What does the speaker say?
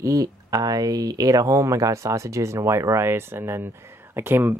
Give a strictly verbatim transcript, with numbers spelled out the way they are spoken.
Eat. I ate at home. I got sausages and white rice, and then I came.